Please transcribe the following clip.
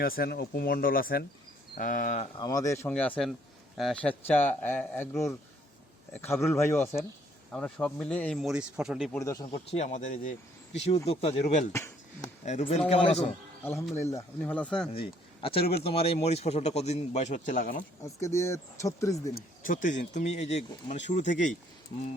আছেন অপু মণ্ডল আছেন, আমাদের সঙ্গে আছেন স্বেচ্ছা অ্যাগ্রোর খাবরুল ভাইও আছেন। আমরা সব মিলে এই মরিচ ফসলটি পরিদর্শন করছি। আমাদের এই যে কৃষি উদ্যোক্তা যে রুবেল, রুবেল কেমন আছো? আলহামদুলিল্লাহ, আপনি ভালো আছেন? জি। আচ্ছা রুবেল, তোমার এই মরিচ ফসলটা কতদিন বয়স হচ্ছে লাগানো? আজকে দিয়ে 36 দিন। 36 দিন। তুমি এই যে মানে শুরু থেকেই